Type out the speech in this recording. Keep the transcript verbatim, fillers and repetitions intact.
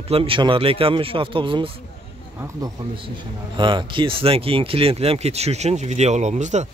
Ishonarli ekanmi shu avtobusimiz? Ha, xudo xohlasa ishonarli. Ha, sizdan keyin klientlar ham ketishi uchun video olyapmiz-da.